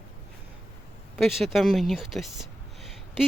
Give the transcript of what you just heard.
Пише там мені хтось.